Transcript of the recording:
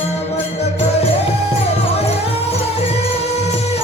मस्तक.